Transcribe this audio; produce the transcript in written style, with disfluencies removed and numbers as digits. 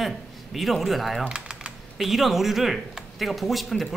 이런 오류가 나요. 이런 오류를 내가 보고 싶은데 볼